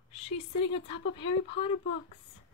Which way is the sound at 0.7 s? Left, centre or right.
Centre.